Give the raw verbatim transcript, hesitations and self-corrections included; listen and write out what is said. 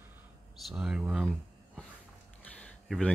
So um, everything.